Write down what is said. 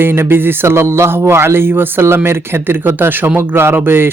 নবীজি সাল্লাল্লাহু আলাইহি ওয়াসাল্লামের খ্যাতির কথা সমগ্র আরবে।